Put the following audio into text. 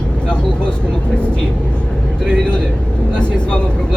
На Голгофському хресті. Дорогі люди, у нас є з вами проблема.